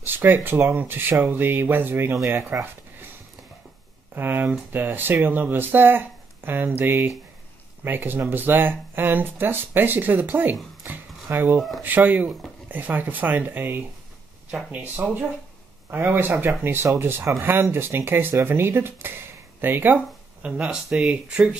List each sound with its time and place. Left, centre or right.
0.0 s speech: right
4.1 s speech: right
20.4 s speech: centre